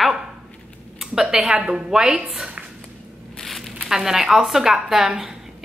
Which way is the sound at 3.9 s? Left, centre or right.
Centre.